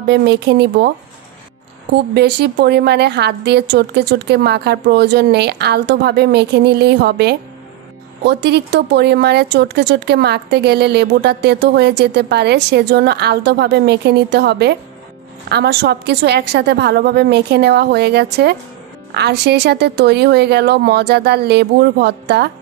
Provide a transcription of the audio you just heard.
মেখে নিব। খুব বেশি পরিমাণে হাত দিয়ে চটকে চটকে মাখার প্রয়োজন নেই, আলতোভাবে মেখে নিলেই হবে। অতিরিক্ত পরিমাণে চটকে চটকে মাখতে গেলে লেবুটা তেতো হয়ে যেতে পারে, সেজন্য আলতোভাবে মেখে নিতে হবে। আমার সব কিছু একসাথে ভালোভাবে মেখে নেওয়া হয়ে গেছে। আর সেই সাথে তৈরি হয়ে গেল মজাদার লেবুর ভর্তা।